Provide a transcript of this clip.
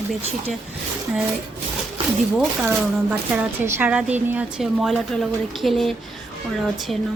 বেডশিটে দিব, কারণ বাচ্চারা হচ্ছে সারাদিনই হচ্ছে ময়লা টয়লা করে খেলে ওরা হচ্ছে।